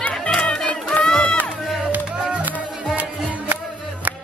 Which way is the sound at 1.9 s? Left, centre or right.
Right.